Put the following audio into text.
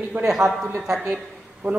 করে হাত তুলে থাকেন, কোনো।